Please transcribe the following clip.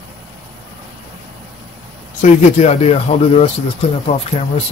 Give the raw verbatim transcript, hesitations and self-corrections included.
So you get the idea. I'll do the rest of this cleanup off camera.